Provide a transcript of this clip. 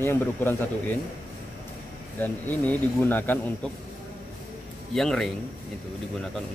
Ini yang berukuran 1 in, dan ini digunakan untuk yang ring itu digunakan.